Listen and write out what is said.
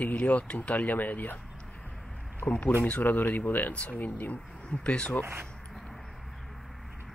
Kg in taglia media, con pure misuratore di potenza, quindi un peso.